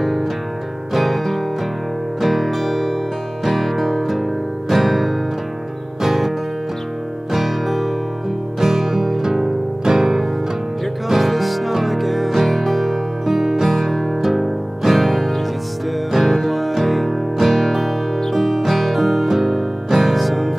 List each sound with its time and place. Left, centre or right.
0.0 s music: centre
7.3 s music: centre
8.5 s music: centre
11.1 s music: centre